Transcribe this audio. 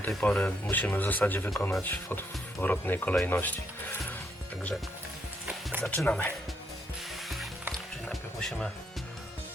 Tej pory musimy w zasadzie wykonać w odwrotnej kolejności. Także zaczynamy. Czyli najpierw musimy